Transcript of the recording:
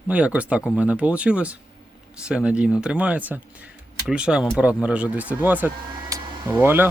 Ну, якось так у мене вийшло. Все надійно тримається. Включаємо апарат мережі 220. Вуаля.